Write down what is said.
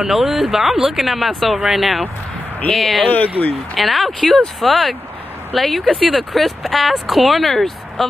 Notice, but I'm looking at myself right now. You ugly. And I'm cute as fuck. Like, you can see the crisp ass corners of